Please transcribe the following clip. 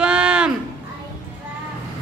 ఐత్వం.